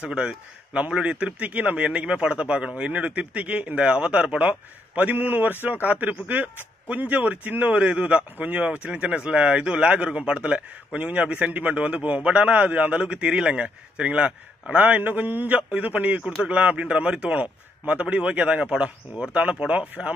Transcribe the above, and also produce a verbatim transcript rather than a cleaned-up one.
பேசக்கூடாது. நம்மளுடைய திருப்திக்கு நம்ம என்றைக்குமே படத்தை பார்க்கணும். என்னுடைய திருப்திக்கு இந்த அவதார் படம் பதிமூணு வருஷம் காத்திருப்புக்கு கொஞ்சம் ஒரு சின்ன ஒரு இதுதான், கொஞ்சம் சின்ன சின்ன சில இது லேக் இருக்கும் படத்தில், கொஞ்சம் கொஞ்சம் அப்படி சென்டிமெண்ட் வந்து போகும். பட் ஆனால் அது அந்த அளவுக்கு தெரியலங்க, சரிங்களா? ஆனால் இன்னும் கொஞ்சம் இது பண்ணி கொடுத்துருக்கலாம் அப்படின்ற மாதிரி தோணும். மற்றபடி ஓகே தாங்க படம், ஒருத்தான படம். ஃபேமிலி.